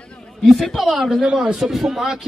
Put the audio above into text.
E sem palavras, né, mano? Sobre Fumac.